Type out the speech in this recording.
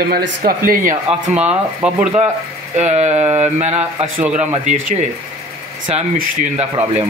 Deməli, skapleniya atma. Bax burada mənə osiloqramma deyir ki, sənin müştüyündə problem.